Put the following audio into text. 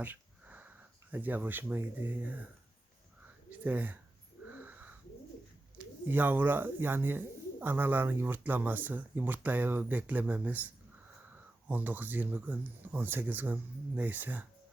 Acayip hoşuma gidiyor ya. İşte yavru, yani anaların yumurtlaması, yumurtlayı beklememiz 19-20 gün, 18 gün neyse.